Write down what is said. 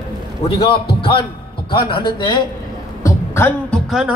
우리가 북한, 북한 하는데 북한, 북한.